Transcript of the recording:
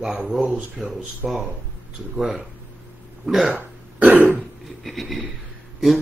While rose petals fall to the ground. Now, in